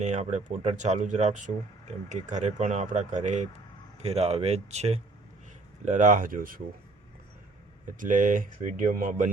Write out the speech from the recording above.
આપણે પોટર ચાલુ જ રાખશું, કેમ કે ઘરે પણ આપણા ઘરે ફેરા આવે જ છે, એટલે રાહ જોશું. એટલે વિડીયોમાં બની.